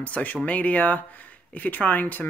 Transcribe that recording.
Social media. If you're trying to